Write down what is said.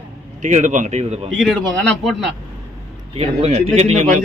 Ticket எடுப்பாங்க, ticket எடுப்பாங்க. Ticket எடுப்பாங்க. அண்ணா போட்டுனா டிக்கெட் கொடுங்க. டிக்கெட் நீங்கள்.